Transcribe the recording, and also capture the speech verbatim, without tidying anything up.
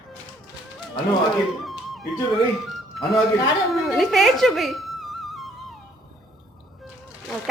అను అఖిల్, ఇటు చూడు రేయ్. అను అఖిల్. నీ ఫేస్ చూపి.